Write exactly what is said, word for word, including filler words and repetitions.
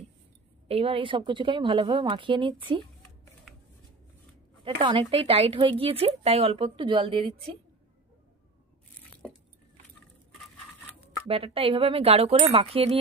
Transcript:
এইবার এই সব কিছুকে আমি ভালোভাবে মাখিয়ে নিচ্ছি। এটা অনেকটাই টাইট হয়ে গিয়েছে, তাই অল্প একটু জল দিয়ে দিচ্ছি। ব্যাটারটা এইভাবে আমি গাঢ় করে মাখিয়ে নিয়ে।